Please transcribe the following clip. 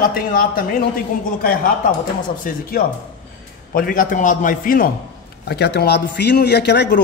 Ela tem lá também, não tem como colocar errado, tá? Vou até mostrar pra vocês aqui, ó. Pode ver que ela tem um lado mais fino, ó. Aqui ela tem um lado fino e aqui ela é grossa.